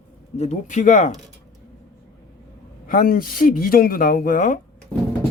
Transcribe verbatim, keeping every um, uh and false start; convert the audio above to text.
이제 높이가 한 십이 정도 나오고요.